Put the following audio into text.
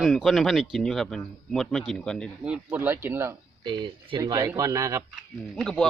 คนยังพันได้กินอยู่ครับ มันหมดมากินก่อนเด้ มีบนร้อยกินแล้ว เตะเส้นไหวก่อนนะครับ มันก็บอก